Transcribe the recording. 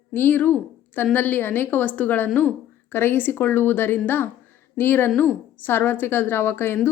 ನೀರು ತನ್ನಲ್ಲಿ ಅನೇಕ ವಸ್ತುಗಳನ್ನು ಕರಗಿಸಿಕೊಳ್ಳುವುದರಿಂದ ನೀರನ್ನು ಸಾರ್ವತ್ರಿಕ ದ್ರಾವಕ ಎಂದು.